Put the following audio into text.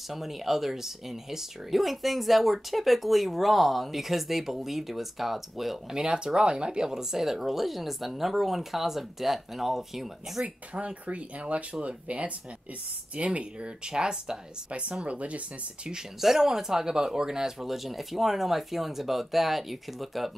So many others in history, doing things that were typically wrong because they believed it was God's will. I mean, after all, you might be able to say that religion is the #1 cause of death in all of humans. Every concrete intellectual advancement is stymied or chastised by some religious institutions. So I don't want to talk about organized religion. If you want to know my feelings about that, you could look up